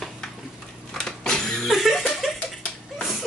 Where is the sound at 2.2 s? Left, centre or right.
Centre.